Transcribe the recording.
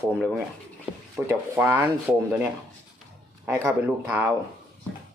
โฟมอะไรพวกเนี้ยเพื่อจะคว้านโฟมตัวเนี้ย ให้เข้าเป็นรูปเท้า